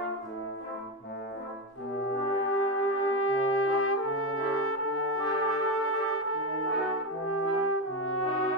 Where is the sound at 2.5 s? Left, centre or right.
Left.